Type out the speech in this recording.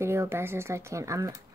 Video best as I can.